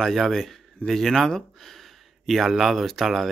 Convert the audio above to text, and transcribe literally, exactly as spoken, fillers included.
La llave de llenado y al lado está la de